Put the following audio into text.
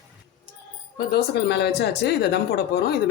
இப்போ தோசைக்கல் மேலே வச்சாச்சு. இதை தம் போட போகிறோம். இது.